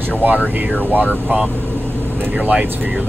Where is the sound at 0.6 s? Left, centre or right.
Right.